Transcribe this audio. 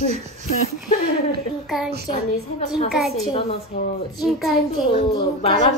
아니 새벽 5시에 일어나서 이 책으로.